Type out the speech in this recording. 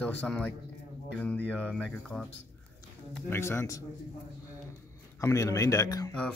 Still some like even the Megaclops. Makes sense. How many in the main deck?